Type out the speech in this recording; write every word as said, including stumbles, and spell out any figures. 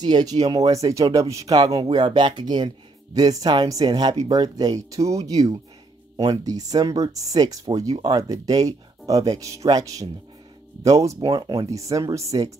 T H E M O S H O W Chicago, and we are back again this time saying happy birthday to you on December sixth, for you are the day of extraction. Those born on December sixth.